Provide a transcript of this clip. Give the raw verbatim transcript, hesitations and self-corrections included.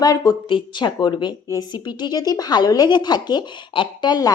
করতে ইচ্ছা করবে। রেসিপিটি যদি ভালো লেগে থাকে একটা।